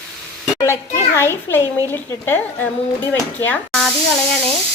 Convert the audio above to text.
ഇളക്കി ഹൈ ഫ്ലെയിമിലിട്ടിട്ട് മൂടി വയ്ക്കുക. ആവി കളയണേ.